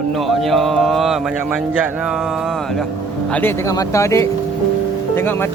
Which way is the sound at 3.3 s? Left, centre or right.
Centre.